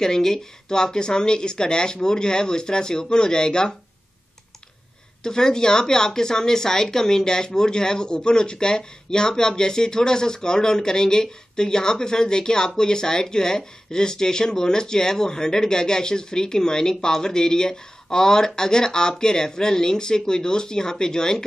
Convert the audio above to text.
करेंगे तो आपके सामने इसका डैशबोर्ड जो है वो इस तरह से ओपन हो जाएगा। तो फ्रेंड्स यहाँ पे आपके सामने साइट का मेन डैशबोर्ड जो है वो ओपन हो चुका है। यहाँ पे आप जैसे ही थोड़ा सा स्क्रॉल डाउन करेंगे तो यहाँ पे फ्रेंड्स देखें आपको ये साइट जो है रजिस्ट्रेशन बोनस जो है वो 100 giga hashes free की माइनिंग पावर दे रही है। और अगर आपके रेफरल लिंक से कोई दोस्त यहाँ पे ज्वाइन